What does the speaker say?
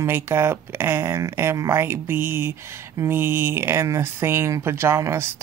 Makeup, and it might be me in the same pajamas.